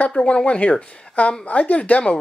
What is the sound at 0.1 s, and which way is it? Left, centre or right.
Speech, centre.